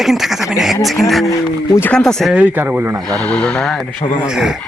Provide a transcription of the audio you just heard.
Second থাকা যাবে না, এক সেকেন্ড। ওই যে কান্তাছে। এই কারো বলো না, কারো বলো না, এটা সবার মাঝে।